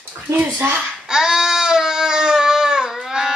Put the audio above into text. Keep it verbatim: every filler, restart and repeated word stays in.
Can you use that?